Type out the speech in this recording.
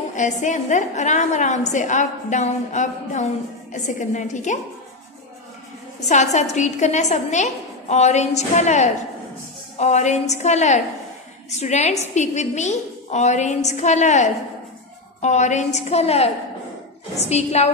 ऐसे अंदर आराम आराम से up down up down ऐसे करना है, ठीक है। साथ साथ रीड करना है सबने। Orange colour, orange colour. Students speak with me. Orange colour, orange colour. Speak loud.